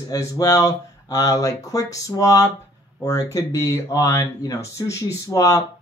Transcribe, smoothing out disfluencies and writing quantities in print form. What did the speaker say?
As well, like QuickSwap, or it could be on, you know, SushiSwap.